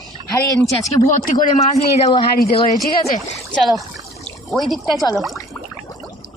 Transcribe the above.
হারিয়ে নিচ্ছি, আজকে ভর্তি করে মাছ নিয়ে যাবো হাঁড়িতে করে, ঠিক আছে? চলো ওই দিকটায় চলো।